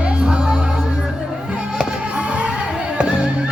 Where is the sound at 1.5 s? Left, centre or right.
Centre.